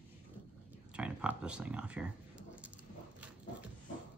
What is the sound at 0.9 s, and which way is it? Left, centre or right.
Speech, centre.